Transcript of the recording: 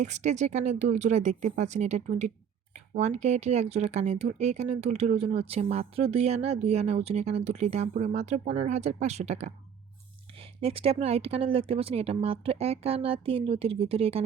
নেক্সটে যে কানের দুল জোড়া দেখতে পাচ্ছেন, এটা 21 ক্যারেটের এক জোড়া কানের দুল। এই কানের দুলটির ওজন হচ্ছে মাত্র 2 আনা। 2 আনা ওজনের কানের দুলটির দাম পড়বে মাত্র 15,500 টাকা। নেক্সটে আপনার আরেকটি কানের দেখতে পাচ্ছেন, এটা মাত্র 1 আনা 3 রতির ভিতরে এই কানের।